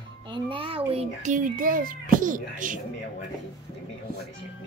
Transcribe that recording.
And now we do this peach.